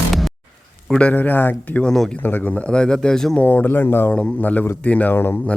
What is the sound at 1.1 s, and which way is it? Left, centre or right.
Speech, left.